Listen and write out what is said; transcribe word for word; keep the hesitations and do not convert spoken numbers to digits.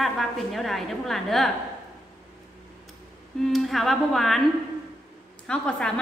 าติว่าเป็นแนวใดเด้อพวกหลานเด้อ อืมถามว่าบ่หวาน เฮาก็สามารถ